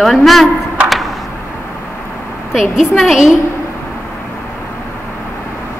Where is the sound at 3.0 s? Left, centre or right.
Centre.